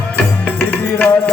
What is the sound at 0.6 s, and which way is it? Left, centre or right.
Music, left.